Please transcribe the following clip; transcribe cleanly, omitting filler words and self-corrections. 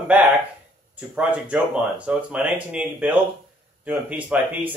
Back to Project Joatmon. So it's my 1980 build, doing piece by piece.